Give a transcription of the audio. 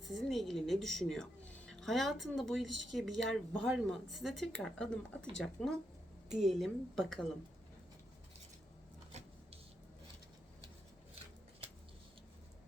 Sizinle ilgili ne düşünüyor? Hayatında bu ilişkiye bir yer var mı? Size tekrar adım atacak mı? Diyelim bakalım.